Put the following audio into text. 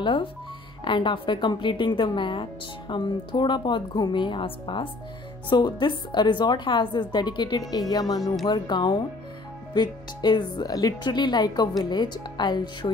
And after completing the match हम थोड़ा बहुत घूमे आसपास। So this resort has this dedicated area Manohar Gaon, which is literally like a village. I'll show